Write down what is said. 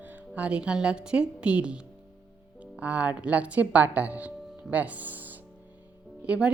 আর এখানে লাগছে তিল, আর লাগছে বাটার, ব্যাস। এবারে।